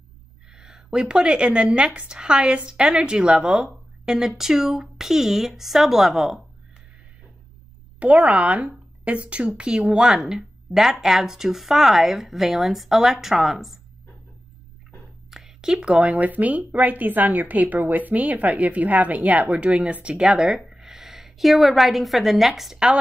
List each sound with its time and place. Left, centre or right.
0.5 s speech: centre
8.0 s speech: right; by 13.7 s centre
15.3 s speech: centre